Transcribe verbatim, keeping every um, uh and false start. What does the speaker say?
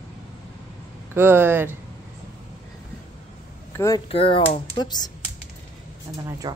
Good. Good girl. Whoops. And then I dropped.